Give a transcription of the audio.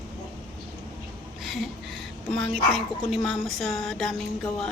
Pumangit na yung kuko ni Mama sa daming gawa.